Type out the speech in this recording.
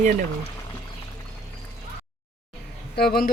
নেব। তো বন্ধু।